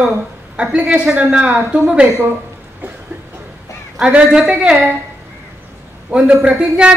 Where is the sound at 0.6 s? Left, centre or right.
Centre.